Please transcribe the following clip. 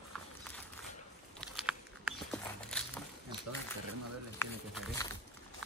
Entonces el terreno de él tiene que ser este.